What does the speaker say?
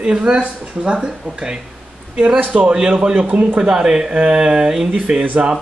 Il resto, scusate, ok. Il resto glielo voglio comunque dare in difesa.